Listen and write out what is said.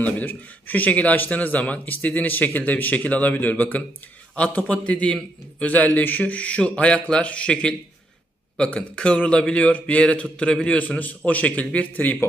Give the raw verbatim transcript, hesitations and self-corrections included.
Kullanılabilir. Şu şekilde açtığınız zaman istediğiniz şekilde bir şekil alabiliyor. Bakın, ahtapot dediğim özelliği şu. Şu ayaklar şu şekil, bakın, kıvrılabiliyor. Bir yere tutturabiliyorsunuz. O şekil bir tripod.